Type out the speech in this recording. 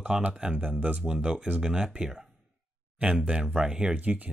On it, and then this window is gonna appear. And then right here you can